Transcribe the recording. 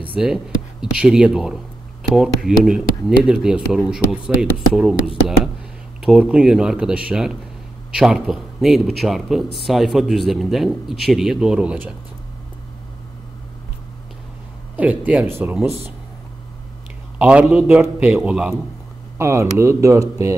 Bize içeriye doğru. Tork yönü nedir diye sorulmuş olsaydı sorumuzda torkun yönü arkadaşlar çarpı. Neydi bu çarpı? Sayfa düzleminden içeriye doğru olacaktı. Evet, diğer bir sorumuz. Ağırlığı 4P olan, ağırlığı 4P.